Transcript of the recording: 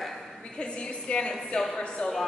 Because you standing still for so long.